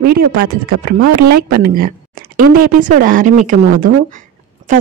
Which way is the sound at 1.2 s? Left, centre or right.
Right.